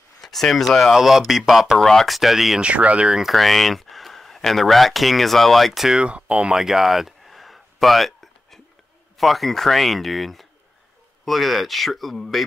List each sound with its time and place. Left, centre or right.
0.2 s a sound: centre
0.7 s speech: centre
2.6 s speech: right
3.2 s speech: centre
5.9 s speech: right
6.3 s a sound: centre
9.2 s speech: centre